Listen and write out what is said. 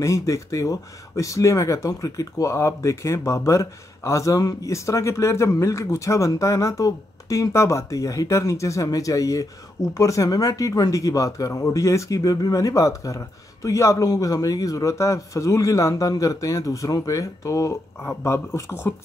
नहीं देखते हो। इसलिए मैं कहता हूँ क्रिकेट को आप देखें, बाबर आजम इस तरह के प्लेयर जब मिल के गुच्छा बनता है ना तो टीम तब आती है। हिटर नीचे से हमें चाहिए, ऊपर से हमें, मैं T20 की बात कर रहा हूँ, ODIs की भी मैं नहीं बात कर रहा। तो ये आप लोगों को समझने की ज़रूरत है। फजूल की लान तान करते हैं दूसरों पे तो उसको खुद।